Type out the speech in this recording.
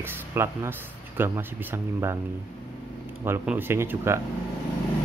Pelatnas juga masih bisa ngimbangi, walaupun usianya juga.